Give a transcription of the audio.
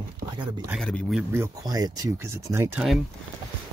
I gotta be real quiet too, because it's nighttime.